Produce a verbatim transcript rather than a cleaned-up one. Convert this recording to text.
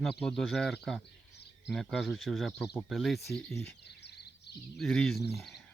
Плодожерка, не кажучи вже про попелиці і різні.